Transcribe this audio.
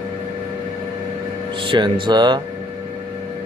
选择。